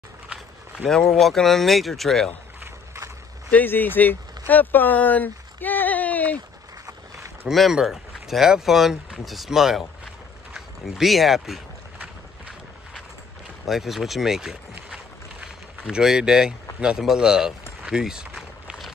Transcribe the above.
Now we're walking on a nature trail. Daisy, see, have fun. Yay! Remember to have fun and to smile and be happy. Life is what you make it. Enjoy your day. Nothing but love. Peace.